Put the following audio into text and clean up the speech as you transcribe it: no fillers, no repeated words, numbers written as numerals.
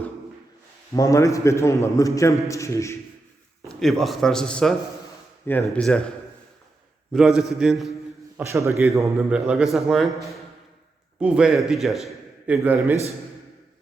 Monolit betonla möhkəm tikiliş ev axtarırsınızsa, yəni bizə müraciət edin. Aşağıda qeyd olunan nömrə əlaqə saxlayın. Bu və ya digər evlərimiz.